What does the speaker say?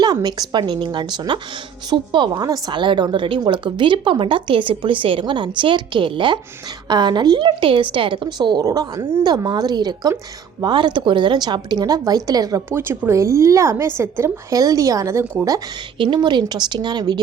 Mix பண்ணினீங்கன்னு சொன்னால் சூப்பரான salad ஒன்று ரெடி. உங்களுக்கு விருப்பம்ண்டா தேசி புளி சேருங்க, நான் சேர்க்கே இல்லை. நல்ல டேஸ்ட்டாக இருக்கும். சோறோட அந்த மாதிரி இருக்கும். வாரத்துக்கு ஒரு தடவை சாப்பிட்டீங்கன்னா வயிற்றில் இருக்கிற பூச்சி புழு எல்லாமே செத்துரும். ஹெல்தியானதும் கூட. இன்னும் ஒரு இன்ட்ரெஸ்டிங்கான வீடியோ.